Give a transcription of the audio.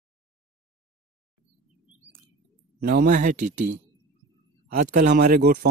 नौवां है टीटी। आजकल हमारे गोट फार्म।